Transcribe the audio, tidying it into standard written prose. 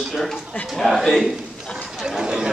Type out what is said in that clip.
Kathy.